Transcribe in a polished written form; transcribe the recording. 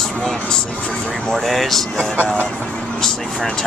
Won't sleep for 3 more days, and then sleep for an entire.